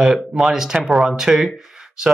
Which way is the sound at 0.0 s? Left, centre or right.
Centre.